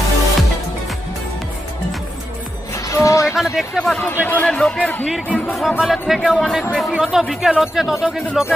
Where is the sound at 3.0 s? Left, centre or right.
Left.